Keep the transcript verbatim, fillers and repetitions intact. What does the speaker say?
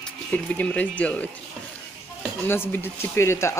Теперь будем разделывать. У нас будет теперь это.